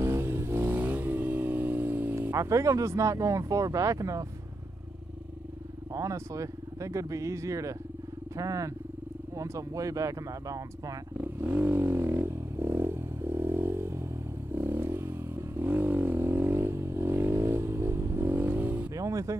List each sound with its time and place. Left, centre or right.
0.0 s vehicle: right
2.3 s speech: right
5.9 s speech: right
11.1 s vehicle: right
18.9 s speech: right